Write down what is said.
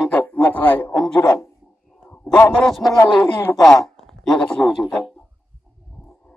Jingtep, nga tharai ym ju don. Bah Maris Marngar la ïohi lypa ïa ka thliew jingtep.